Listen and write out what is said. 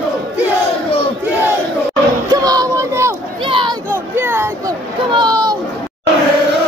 Diego, Diego! Come on, 1-0! Diego, Diego, come on!